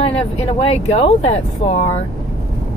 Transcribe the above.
Kind of, in a way, go that far.